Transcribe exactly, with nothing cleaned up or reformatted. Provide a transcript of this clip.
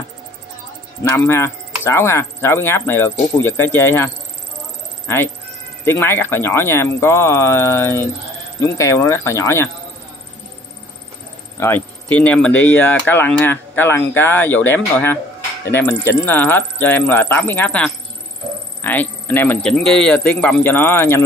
năm ha, sáu ha, sáu biến áp này là của khu vực cá chê ha. Đấy, tiếng máy rất là nhỏ nha, em có nhúng keo nó rất là nhỏ nha. Rồi khi anh em mình đi cá lăng ha, cá lăng cá dầu đếm rồi ha, thì anh em mình chỉnh hết cho em là tám biến áp ha. Đấy, anh em mình chỉnh cái tiếng băm cho nó nhanh.